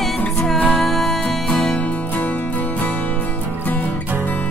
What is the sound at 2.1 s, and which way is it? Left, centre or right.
Music, left.